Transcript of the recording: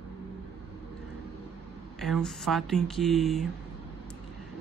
É um fato em que.